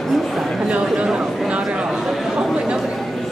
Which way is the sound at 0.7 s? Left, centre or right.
Right.